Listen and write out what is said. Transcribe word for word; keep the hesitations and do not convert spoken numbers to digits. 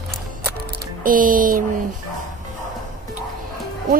Eh,